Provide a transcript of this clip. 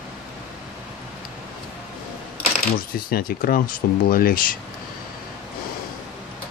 Можете снять экран, чтобы было легче.